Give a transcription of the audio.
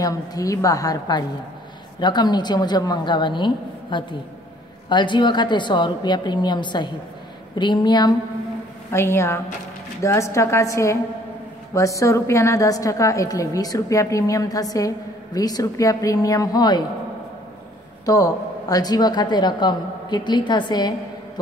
પ્રીમિયમથી બહાર પાડીએ. રકમ નીચે મુજબ મંગાવવાની હતી. અરજી વખતે 100 રૂપિયા પ્રીમિયમ સહિત. પ્રીમિયમ અહીંયા 10% છે. 200 રૂપિયાના 10% એટલે 20 રૂપિયા પ્રીમિયમ થશે. 20 રૂપિયા પ્રીમિયમ હોય તો અરજી વખતે રકમ કેટલી થશે?